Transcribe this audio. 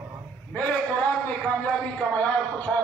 मेरे कुरान में कामयाबी का मयार कुछ और।